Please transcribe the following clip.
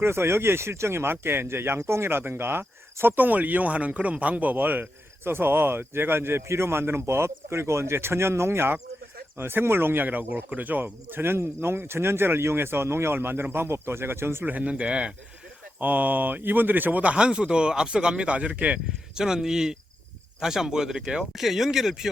그래서 여기에 실정에 맞게 이제 양똥이라든가 소똥을 이용하는 그런 방법을 써서 제가 이제 비료 만드는 법, 그리고 이제 천연 농약, 생물 농약이라고 그러죠. 천연제를 이용해서 농약을 만드는 방법도 제가 전수를 했는데, 이분들이 저보다 한 수 더 앞서갑니다. 저렇게 저는 다시 한번 보여드릴게요. 이렇게 연기를 피워.